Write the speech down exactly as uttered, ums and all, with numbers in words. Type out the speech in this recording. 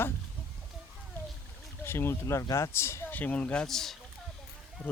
শিমুল তুলার গাছ, শিমুল গাছ।